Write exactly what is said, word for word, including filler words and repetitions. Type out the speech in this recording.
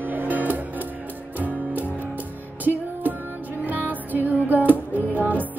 Two hundred miles to go. We gonna.